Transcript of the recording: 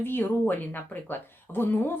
Ролі, наприклад, воно.